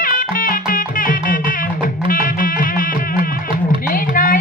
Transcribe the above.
நீ.